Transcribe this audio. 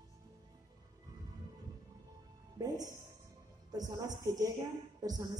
¿Ves? Personas que llegan, personas